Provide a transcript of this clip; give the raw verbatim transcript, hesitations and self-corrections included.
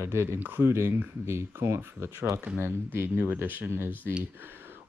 I did, including the coolant for the truck, and then the new addition is the